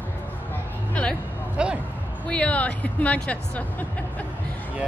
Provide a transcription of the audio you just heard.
Hello. Hello. We are in Manchester. Yeah.